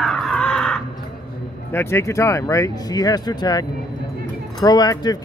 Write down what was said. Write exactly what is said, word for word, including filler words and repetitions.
Now take your time, right? She has to attack. Proactive.